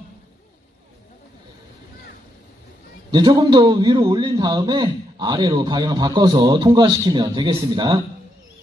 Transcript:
네, 조금 더 위로 올린 다음에 아래로 방향 바꿔서 통과시키면 되겠습니다.